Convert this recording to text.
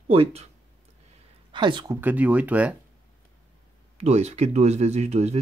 8. Raiz cúbica de 8 é 2, porque 2 vezes 2 vezes